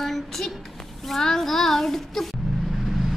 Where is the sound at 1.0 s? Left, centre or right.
Centre.